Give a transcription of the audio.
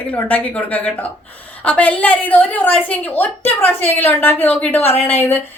ഉണ്ടാക്കി കൊടുക്കാം കേട്ടോ. അപ്പൊ എല്ലാരും ഇത് ഒരു പ്രാവശ്യമെങ്കിലും, ഒറ്റ പ്രാവശ്യമെങ്കിലും ഉണ്ടാക്കി നോക്കിയിട്ട് പറയണേ ഇത്.